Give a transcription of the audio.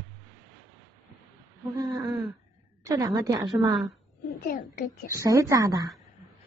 我看看，这两个点是吗？这两个点。谁扎的？